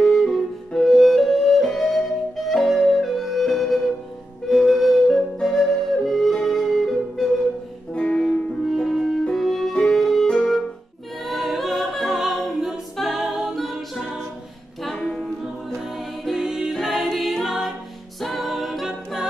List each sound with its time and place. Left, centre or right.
0.0 s flute: centre
7.9 s music: left
8.6 s music: centre
11.2 s music: centre
12.9 s a capella: centre
15.0 s music: centre
15.8 s music: centre
18.2 s a capella: centre